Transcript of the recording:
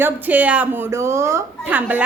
છે આ મોડો થાંભલા.